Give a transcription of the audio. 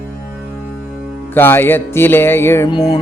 காயத்திலே.